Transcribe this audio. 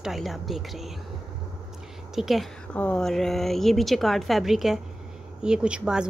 Style आप देख रहे हैं, ठीक है। और ये भी जैकार्ड फैब्रिक है, ये कुछ बाजू।